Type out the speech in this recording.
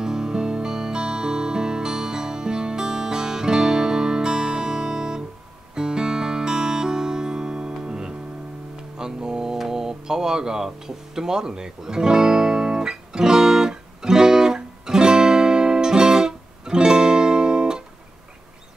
パワーがとってもあるね、これ。